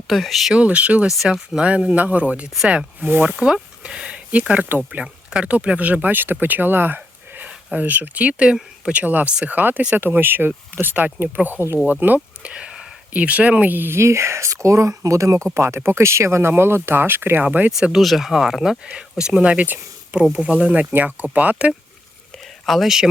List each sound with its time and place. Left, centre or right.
0.1 s speech: centre
0.5 s speech: centre
1.0 s speech: centre; by 3.2 s right
3.2 s speech: centre
18.0 s speech: centre; by 21.2 s right
21.5 s speech: centre